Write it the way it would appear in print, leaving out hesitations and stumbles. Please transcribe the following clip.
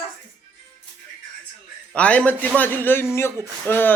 आई म्हणते माझी लय.